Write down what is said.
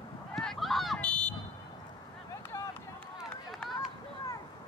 Good job, Gemma.